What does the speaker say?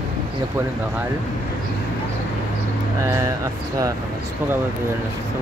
Είναι πολύ μεγάλη. Αυτά θα σας πω, κάποτε να σας.